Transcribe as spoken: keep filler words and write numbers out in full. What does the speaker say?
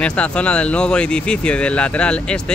En esta zona del nuevo edificio y del lateral este.